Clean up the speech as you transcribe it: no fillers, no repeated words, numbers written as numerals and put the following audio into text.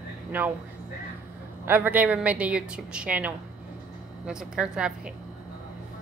No. I ever even made the YouTube channel. There's a character I've hit.